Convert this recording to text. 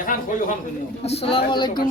আসসালামু আলাইকুম।